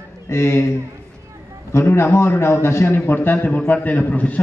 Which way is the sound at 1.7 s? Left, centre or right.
Left.